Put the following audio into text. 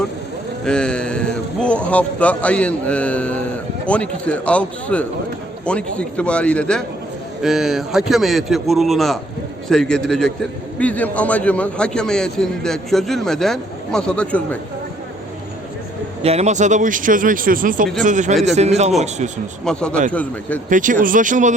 Bu hafta ayın 12'si, 6'sı, 12'si itibariyle de hakem heyeti kuruluna sevk edilecektir. Bizim amacımız hakem heyetinde çözülmeden masada çözmek. Yani masada bu işi çözmek istiyorsunuz. Toplu Bizim sözleşmede istediğinizi almak hedefimiz bu. istiyorsunuz. Evet. Masada çözmek. Peki uzlaşılmadığı